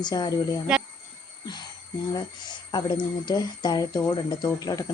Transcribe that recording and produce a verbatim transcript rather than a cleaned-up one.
വെച്ചാൽ അടിപൊളിയാണ്. ഞങ്ങൾ അവിടെ നിന്നിട്ട് താഴെ തോടുണ്ട്, തോട്ടിലോട്ടൊക്കെ.